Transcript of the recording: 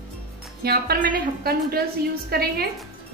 यहाँ पर मैंने हक्का नूडल्स यूज करे हैं।